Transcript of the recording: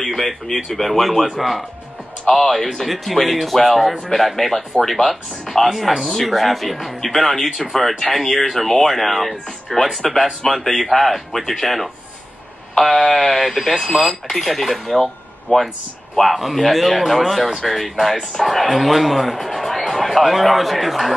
You made from YouTube, and when was it? Oh, it was in 2012, but I made like $40. Awesome. I'm super happy. You've been on YouTube for 10 years or more now. Yes, correct. What's the best month that you've had with your channel? The best month, I think I did a mil once. Wow. A mil a month? That was very nice. In 1 month. I wonder how much he gets.